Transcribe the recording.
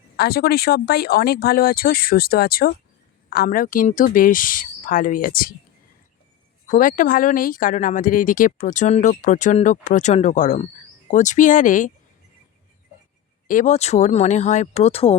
আশা করি সবাই অনেক ভালো আছো, সুস্থ আছো। আমরাও কিন্তু বেশ ভালোই আছি। খুব একটা ভালো নেই, কারণ আমাদের এইদিকে প্রচণ্ড প্রচণ্ড প্রচণ্ড গরম। কোচবিহারে এবছর মনে হয় প্রথম।